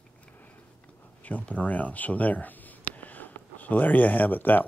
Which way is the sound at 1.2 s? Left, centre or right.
Left.